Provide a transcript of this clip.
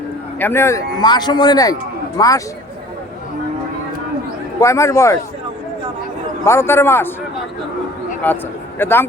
এমনি মাসও মনে নাই। মাস কয় মাস বয়স? 12-13 মাস। আচ্ছা, এর দাম?